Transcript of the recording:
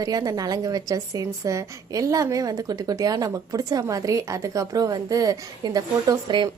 அந்த நலங்கு வச்ச சீன்ஸு எல்லாமே வந்து குட்டி குட்டியாக நமக்கு பிடிச்ச மாதிரி. அதுக்கப்புறம் வந்து இந்த ஃபோட்டோ ஃப்ரேம்.